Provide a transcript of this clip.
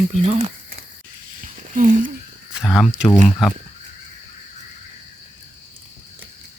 พี่น้อง สามจูมครับ